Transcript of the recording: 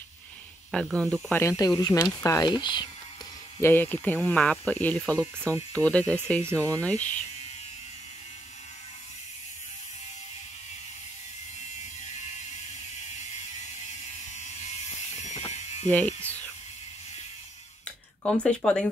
Pagando 40 euros mensais. E aí aqui tem um mapa e ele falou que são todas as 6 zonas. E é isso. Como vocês podem